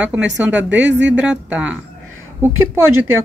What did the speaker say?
Começando a desidratar. O que pode ter